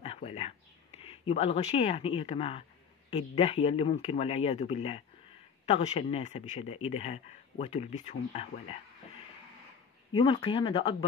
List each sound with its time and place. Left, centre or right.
0.0 s a sound: left
3.1 s speech: left
10.1 s speech: left